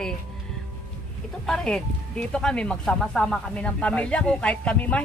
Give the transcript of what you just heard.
Ito pa rin. Dito kami, magsama-sama kami ng pamilya ko kahit kami.